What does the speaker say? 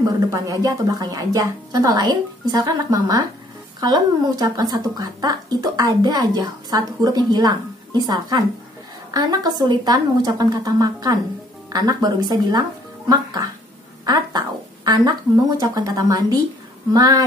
Baru depannya aja atau belakangnya aja. Contoh lain, misalkan anak mama, kalau mengucapkan satu kata, itu ada aja satu huruf yang hilang. Misalkan, anak kesulitan mengucapkan kata makan, anak baru bisa bilang maka. Atau anak mengucapkan kata mandi, mandi.